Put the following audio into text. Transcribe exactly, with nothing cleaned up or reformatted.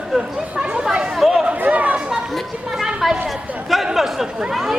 Kim başlattı? O. Kim başlattı? Sen başlattın. Sen başlattın.